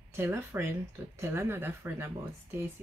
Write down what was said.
Tell a friend to tell another friend about Stacey.